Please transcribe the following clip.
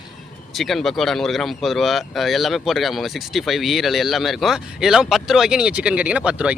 Chicken pakoda 100 gram 30 ரூபா. எல்லாமே போட்டிருக்காங்க. 65 ஈரல் எல்லாமே இருக்கும். இதெல்லாம் 10 ரூபாய்க்கு நீங்கள் சிக்கன் கேட்டிங்கன்னா 10 ரூபாய்க்கு.